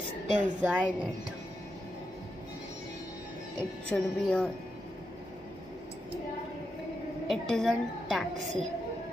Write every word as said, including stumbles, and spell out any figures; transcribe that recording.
Design it. It should be a, it isn't taxi.